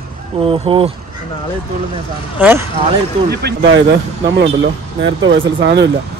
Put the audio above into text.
ഓഹോ, നാളെ എത്തുള്ളൂ. അതായത് നമ്മളുണ്ടല്ലോ നേരത്തെ പോയ സ്ഥലം സാധനമില്ല.